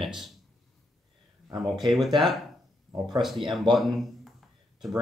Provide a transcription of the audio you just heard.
I'm okay with that. I'll press the M button to bring